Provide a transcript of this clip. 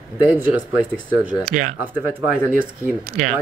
Dangerous plastic surgery. Yeah. After that white on your skin,